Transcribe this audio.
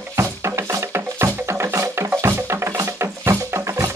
(no speech)